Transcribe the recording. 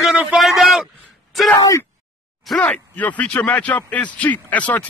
Gonna find out tonight! Tonight, your feature matchup is Jeep SRT.